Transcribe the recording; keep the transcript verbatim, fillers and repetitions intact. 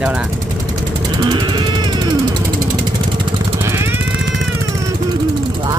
Đâu nè.